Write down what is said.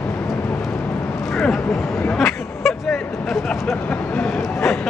That's it.